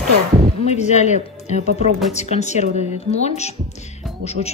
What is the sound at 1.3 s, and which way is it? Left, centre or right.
Music, left.